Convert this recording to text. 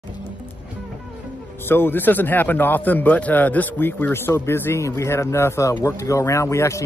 So this doesn't happen often, but this week we were so busy and we had enough work to go around. We actually